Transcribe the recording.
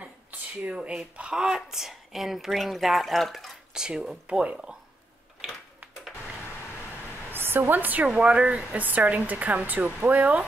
To a pot and bring that up to a boil. So once your water is starting to come to a boil,